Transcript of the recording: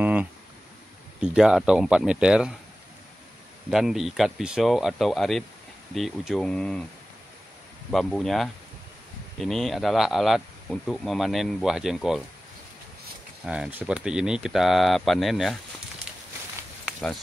3 atau 4 meter dan diikat pisau atau arit di ujung bambunya. Ini adalah alat untuk memanen buah jengkol. Nah, seperti ini kita panen ya.